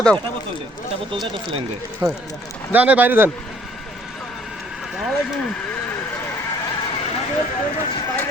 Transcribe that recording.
দাও। একটা বোতল দে, একটা বোতল দে, একটা স্যালাইন দে। হ্যাঁ, দেন, এই বাইরে দেন।